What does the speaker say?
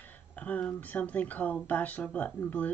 Something called Bachelor Button Blue.